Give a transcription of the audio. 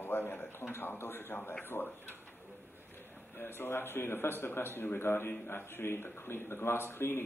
外面的通常都是这样来做的。 Yeah, so actually the first question regarding actually the glass cleaning.